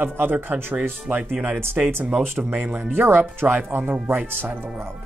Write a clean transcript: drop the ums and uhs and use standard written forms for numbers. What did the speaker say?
Of other countries like the United States and most of mainland Europe drive on the right side of the road.